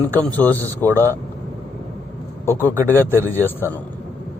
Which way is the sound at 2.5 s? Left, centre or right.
Centre.